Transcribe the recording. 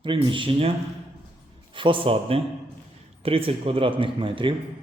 Приміщення фасадне, 30 квадратних метрів.